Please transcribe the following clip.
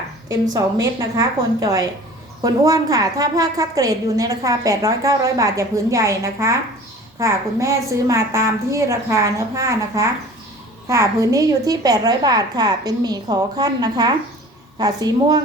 เต็ม2 เม็ดนะคะ คนจ่อยคนอ้วนค่ะ ถ้าผ้าคัดเกรดอยู่ในราคา 800-900 บาทอย่าผืนใหญ่นะคะ ค่ะ คุณแม่ซื้อมาตามที่ราคาเนื้อผ้านะคะ ค่ะผืนนี้อยู่ที่ 800 บาทค่ะ เป็นหมี่ขอขั้นนะคะ ค่ะสีม่วง